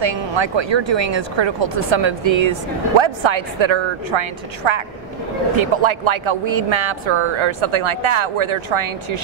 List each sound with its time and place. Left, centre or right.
0.0 s speech: right